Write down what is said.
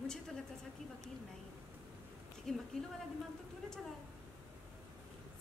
मुझे तो लगता था कि वकील मैं ही हूँ, लेकिन वकीलों वाला दिमाग तो तूने चलाया।